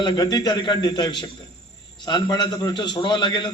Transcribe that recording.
गती त्या ठिकाणी देता येऊ शकते. सांडपाण्याचा प्रश्न सोडवावा लागेल.